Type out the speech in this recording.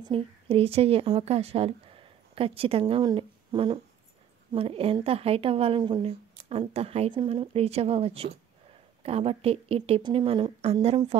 Reach అయ్యే అవకాశాలు ఖచ్చితంగా ఉన్నాయి. మనం ఎంత హైట్ అవ్వాలనుకున్నాం అంత హైట్ని మనం రీచ్ అవ్వవచ్చు. కాబట్టి ఈ టిప్ని మనం అందరం.